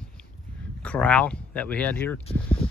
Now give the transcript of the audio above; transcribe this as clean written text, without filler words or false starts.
Corral that we had here.